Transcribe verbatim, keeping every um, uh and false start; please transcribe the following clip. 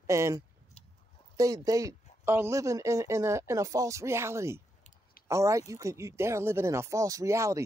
And they, they are living in, in a, in a false reality. All right, you can, you, they're living in a false reality.